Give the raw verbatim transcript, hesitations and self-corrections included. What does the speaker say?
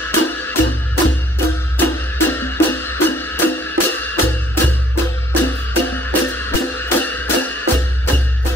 (no speech)